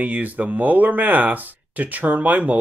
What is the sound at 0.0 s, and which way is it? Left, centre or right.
Speech, right.